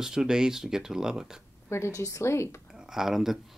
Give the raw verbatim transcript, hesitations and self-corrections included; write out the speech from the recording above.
Two days to get to Lubbock. Where did you sleep? Out on the